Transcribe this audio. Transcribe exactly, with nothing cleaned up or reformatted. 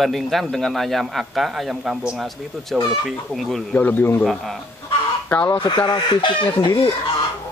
Bandingkan dengan ayam A K, ayam kampung asli itu jauh lebih unggul. Jauh lebih unggul. Uh-uh. Kalau secara fisiknya sendiri,